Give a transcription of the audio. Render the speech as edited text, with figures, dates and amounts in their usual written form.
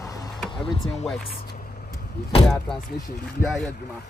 Everything works. Biribiara transmission, biribiara yɛ adwuma.